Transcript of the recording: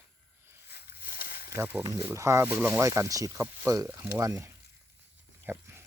ครับผมเดี๋ยวพาเบิ่งร่องรอยการฉีด copper เมื่อวานนี้ ครับ